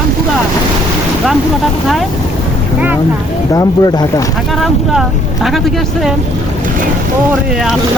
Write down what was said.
রামপুরা। রামপুরাটা কোথায়? রামপুরা, ঢাকা। ঢাকা রামপুরা। ঢাকা থেকে আসছেন? ওরে আল্লাহ।